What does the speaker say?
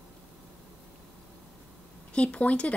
He pointed